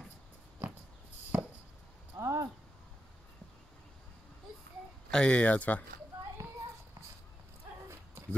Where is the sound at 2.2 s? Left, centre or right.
Right.